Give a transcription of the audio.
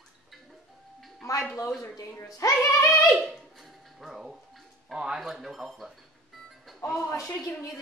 My blows are dangerous. Hey, hey, hey! Bro. Oh, I have like no health left. Oh, I should have given you the